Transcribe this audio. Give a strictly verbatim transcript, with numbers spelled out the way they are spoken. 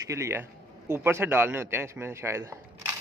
मुश्किल ही है, ऊपर से डालने होते हैं इसमें शायद।